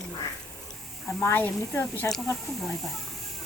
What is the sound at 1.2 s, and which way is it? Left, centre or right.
Duck, left.